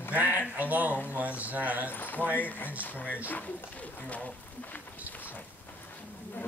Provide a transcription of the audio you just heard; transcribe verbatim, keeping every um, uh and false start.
That alone was uh, quite inspirational, you know. So.